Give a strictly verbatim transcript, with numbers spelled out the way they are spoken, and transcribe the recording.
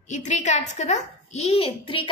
ఈ three cards కదా, ఈ త్రీ.